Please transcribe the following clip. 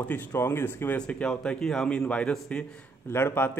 ही strong है, जिसकी वजह से क्या होता है कि हम इन वायरस से लड़ पाते।